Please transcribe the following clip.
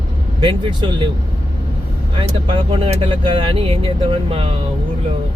Benefit షోలు లేవు. ఆయన 11 గంటలకు కదా అని ఏం చేద్దామని మా ఊర్లో.